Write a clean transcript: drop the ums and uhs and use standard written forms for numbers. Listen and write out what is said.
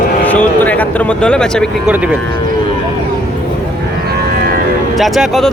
70-71 মধ্যে হলে বেচা বিক্রি করে দিবেন। চাচা কত?